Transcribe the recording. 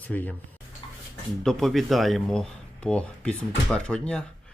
Працюємо. Доповідаємо по підсумку першого дня.